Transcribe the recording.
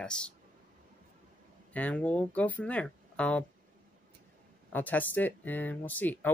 And we'll go from there. I'll test it and we'll see. Oh,